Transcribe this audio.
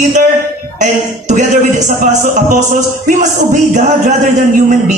Peter and together with his apostles, we must obey God rather than human beings.